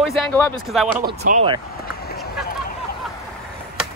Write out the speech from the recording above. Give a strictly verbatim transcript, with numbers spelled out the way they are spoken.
Always angle up is because I want to look taller.